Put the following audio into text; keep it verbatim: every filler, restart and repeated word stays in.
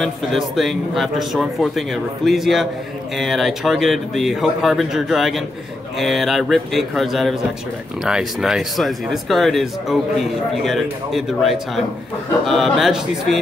For this thing after Stormforthing a Rafflesia, and I targeted the Hope Harbinger Dragon, and I ripped eight cards out of his extra deck. Nice, nice. This card is O P if you get it at the right time. Uh, Majesty's Fiend.